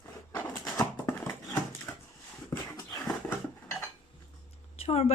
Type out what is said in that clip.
Çorba.